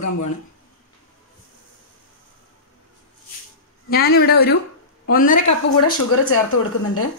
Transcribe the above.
പോവാണ്. ഞാനിവിടെ ഒരു 1.5 കപ്പ് കൂടെ ഷുഗർ ചേർത്ത് കൊടുക്കുന്നുണ്ട്.